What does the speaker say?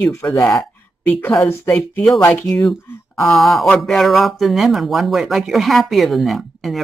You for that because they feel like you are better off than them in one way, like you're happier than them in their